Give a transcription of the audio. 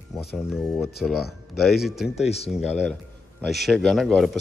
Mostrando meu outro celular. 10h35, galera. Nós chegando agora pra